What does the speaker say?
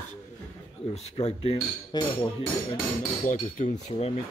It was scraped down by here, and another bloke was doing ceramic.